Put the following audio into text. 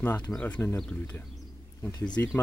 Nach dem Öffnen der Blüte. Und hier sieht man,